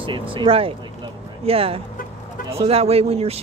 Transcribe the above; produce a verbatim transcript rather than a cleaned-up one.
Stay at the same Right. like level, right? Yeah. So that Yeah, those are pretty cool. way when you're